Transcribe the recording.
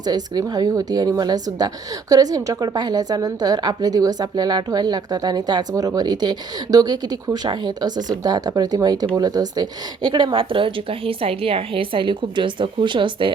Ice cream हवी होती आणि मला सुद्धा. खरंच ह्यांच्याकडे पाहिल्याच्या नंतर आपले दिवस आपल्याला आठवायला लागतात आणि त्याचबरोबर इथे दोघे किती खुश आहेत असं सुद्धा आता प्रतिमा इथे बोलत असते. इकडे मात्र जी काही सायली आहे, सायली खूप जास्त खुश असते.